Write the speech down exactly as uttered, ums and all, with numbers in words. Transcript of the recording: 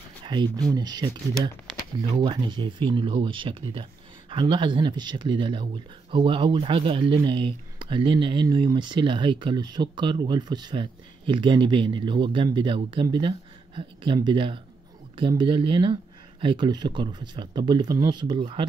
هيدونا الشكل ده اللي هو إحنا شايفينه، اللي هو الشكل ده. هنلاحظ هنا في الشكل ده الأول، هو أول حاجة قال لنا إيه؟ قال لنا إنه يمثلها هيكل السكر والفوسفات، الجانبين اللي هو الجنب ده والجنب ده، الجنب ده والجنب ده اللي هنا هيكل السكر والفوسفات. طب واللي في النص بالعرض؟